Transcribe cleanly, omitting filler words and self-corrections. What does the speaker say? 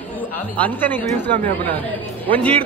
ಅಂಚನೆಗೆ views ಕಮ್ಮಿ ಆಪುನ ಒಂಜಿ.